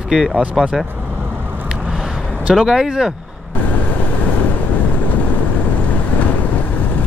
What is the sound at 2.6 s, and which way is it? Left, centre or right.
Speech, centre.